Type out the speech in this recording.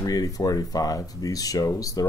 384.85. These shows, they're